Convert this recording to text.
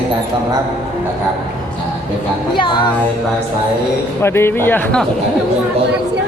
การต้อนรับนะครับ เป็นการทักทายปราศัย สวัสดีพี่ยาว ในเบื้องต้น